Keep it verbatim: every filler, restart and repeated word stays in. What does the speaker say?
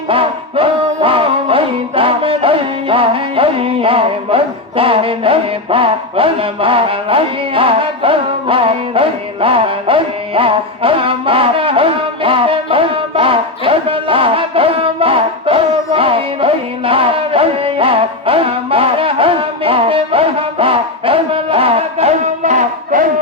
আমার হামিদ বাবা কেবলা।